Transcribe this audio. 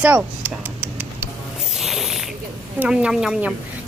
So, yum, yum, yum, yum.